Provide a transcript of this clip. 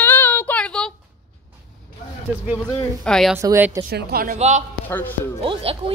Carnival. Chesterfield, Missouri. All right, y'all. So we're at the Shrimp Carnival. Church shoes. Oh, it's echoey.